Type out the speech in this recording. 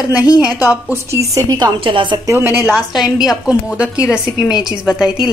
नहीं है तो आप उस चीज़ से भी काम चला सकते हो। मैंने लास्ट टाइम भी आपको मोदक की रेसिपी में ये चीज़ बताई थी।